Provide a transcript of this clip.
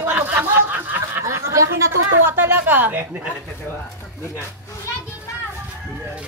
Hindi ako natutuwa talaga. Natutuwa. Hindi nga.